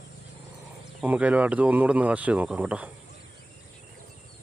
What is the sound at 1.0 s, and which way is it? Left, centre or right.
Speech, centre.